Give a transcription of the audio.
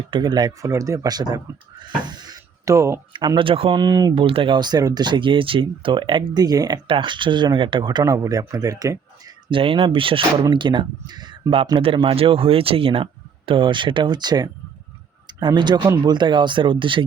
টিকটকে like follower দিয়ে পাশে থাকুন। তো আমরা যখন ভুলতা গাউসিয়ার উদ্দেশ্যে গিয়েছি, তো একদিকে একটা আশ্চর্যজনক একটা ঘটনা বলি আপনাদেরকে, জানি না বিশ্বাস করবেন কি না বা আপনাদের মাঝেও হয়েছে কি না। তো সেটা হচ্ছে, আমি যখন ভুলতা গাউসের উদ্দেশ্যে